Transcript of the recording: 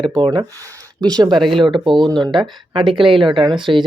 പോകണം. വിശ്വം പിറകിലോട്ട് പോകുന്നുണ്ട്. അടുക്കളയിലോട്ടാണ് ശ്രീജ.